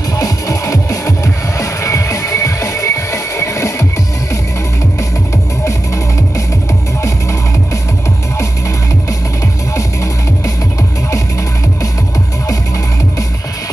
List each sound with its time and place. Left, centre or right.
0.2 s music: left
7.0 s music: left